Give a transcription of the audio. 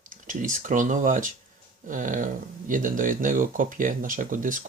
czyli sklonować jeden do jednego kopię naszego dysku.